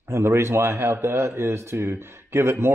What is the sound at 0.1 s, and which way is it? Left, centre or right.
A man's voice, right.